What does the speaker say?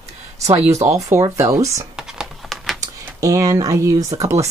So I used all 4 of those. And I used a couple of